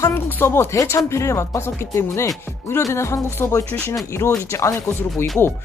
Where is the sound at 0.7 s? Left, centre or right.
Left.